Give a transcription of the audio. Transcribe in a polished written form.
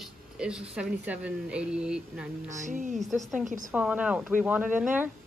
It's 77, 88, 99. Jeez, this thing keeps falling out. Do we want it in there?